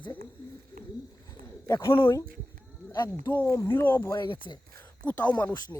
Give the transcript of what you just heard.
এখনই একদম নীরব হয়ে গেছে, কোথাও মানুষ নেই।